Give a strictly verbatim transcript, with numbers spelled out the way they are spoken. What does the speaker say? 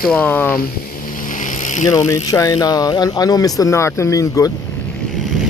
To um, you know me trying. Uh, I, I know Mister Norton mean good.